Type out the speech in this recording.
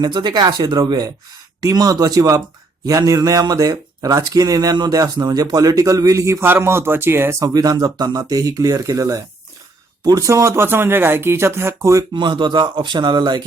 ते काय आशयद्रव्य आहे, ती महत्वाची बाब ह्या निर्णयामध्ये, राजकीय निर्णयांमध्ये असणं, म्हणजे पॉलिटिकल will ही फार महत्वाची आहे संविधान जपताना, तेही क्लिअर केलेलं आहे. पुढचं महत्वाचं म्हणजे काय की याच्यात ह्या खूप एक महत्वाचा ऑप्शन आलेला आहे.